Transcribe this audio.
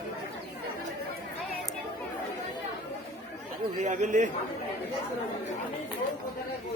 হয়ে গেলে।